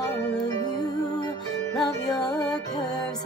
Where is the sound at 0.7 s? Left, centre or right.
Centre.